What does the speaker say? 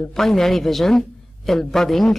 ال binary fission، ال budding.